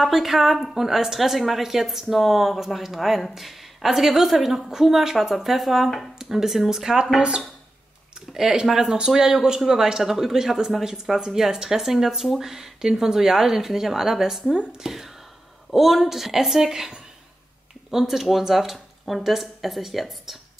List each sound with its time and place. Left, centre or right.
0.0 s a woman's voice: centre
7.2 s speech: right
8.3 s speech: centre
17.9 s speech: centre